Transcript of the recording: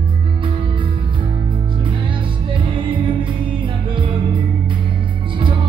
Så när jag stänger mina dörrar så tar